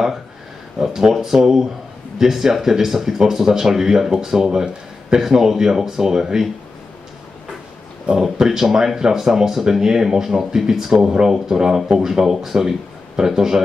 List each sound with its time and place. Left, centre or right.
0.7 s speech: centre
8.1 s speech: centre